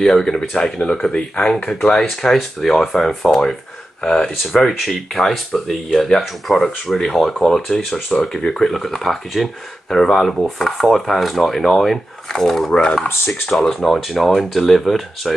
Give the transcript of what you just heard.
Video we're going to be taking a look at the Anker Glaze case for the iPhone 5. It's a very cheap case, but the actual product's really high quality, so I just thought I'd give you a quick look at the packaging. They're available for £5.99 or $6.99 delivered, so.